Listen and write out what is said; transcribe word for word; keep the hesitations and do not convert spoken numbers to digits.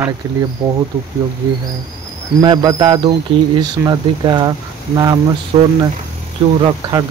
के लिए बहुत उपयोगी है। मैं बता दूं कि इस नदी का नाम सोन क्यों रखा।